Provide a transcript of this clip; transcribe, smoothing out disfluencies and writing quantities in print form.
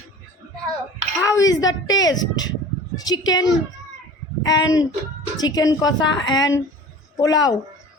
How is the taste? Chicken and chicken kosha and pulao.